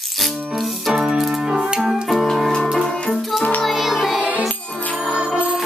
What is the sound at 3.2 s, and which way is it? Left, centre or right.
Music, centre.